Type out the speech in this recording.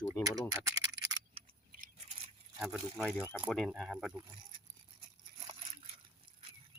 สูตรนี้มาลงครับ อาหารปลาดุกน้อยเดียวครับบ่เน้นอาหารปลาดุก